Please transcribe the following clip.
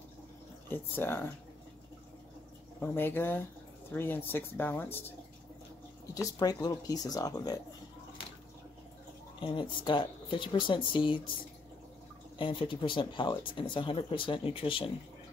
It's omega 3 and 6 balanced. You just break little pieces off of it. And it's got 50% seeds and 50% pellets, and it's 100% nutrition.